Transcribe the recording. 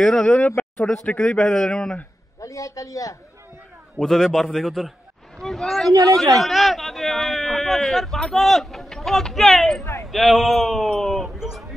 ना दियो, थोड़े स्टिक दे ही पैसे ले लेने उन्होंने। उधर दे बर्फ देख उधर। जय हो।